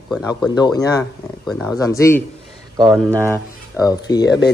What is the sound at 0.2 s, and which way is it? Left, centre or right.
Speech, centre.